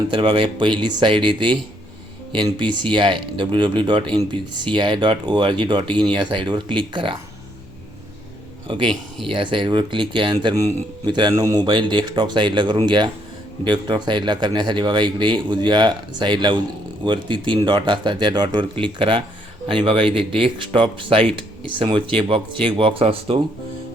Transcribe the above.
नंतर बघा, हे पहिलीच साईड येते, NPCI, www.npci.org.in. या साईडवर क्लिक करा. ओके, या साईडवर क्लिक केल्यानंतर मित्रांनो, मोबाईल डेस्कटॉप साईडला करून घ्या. डेस्कटॉप साईडला करण्यासाठी बघा, इकडे उजव्या साईडला वरती तीन डॉट असतात, त्या डॉटवर क्लिक करा आणि बघा, इथे डेस्कटॉप साईट समोर चेक बॉक्स असतो.